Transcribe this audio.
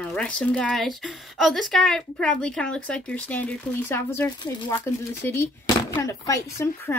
Arrest some guys. Oh, this guy probably kind of looks like your standard police officer. Maybe walking through the city, trying to fight some crime.